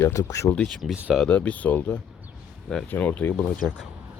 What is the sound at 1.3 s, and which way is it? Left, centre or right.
Speech, centre.